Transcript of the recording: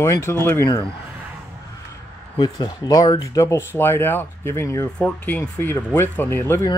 Go into the living room with the large double slide out, giving you 14 feet of width on the living